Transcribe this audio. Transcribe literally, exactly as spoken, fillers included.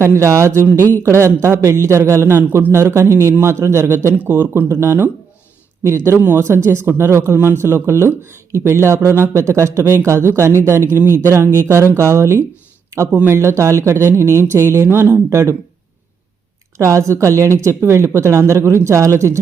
కానీ రాజు ఉండి ఇక్కడ అంతా పెళ్లి జరగాలని అనుకుంటున్నారు, కానీ నేను మాత్రం జరగద్దని కోరుకుంటున్నాను. మీరిద్దరూ మోసం చేసుకుంటున్నారు ఒకళ్ళ మనసులో ఒకళ్ళు. ఈ పెళ్ళి ఆపడం నాకు పెద్ద కష్టమేం కాదు, కానీ దానికి మీ ఇద్దరు అంగీకారం కావాలి. అప్పు మెళ్ళో తాళి కడితే నేనేం చేయలేను అని అంటాడు. రాజు కళ్యాణికి చెప్పి వెళ్ళిపోతాడు. అందరి గురించి ఆలోచించ.